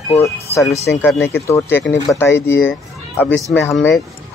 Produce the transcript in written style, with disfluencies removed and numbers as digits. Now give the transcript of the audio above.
को सर्विसिंग करने की तो टेक्निक बताई दी है। अब इसमें हमें।